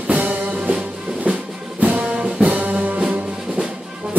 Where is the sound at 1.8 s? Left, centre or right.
Right.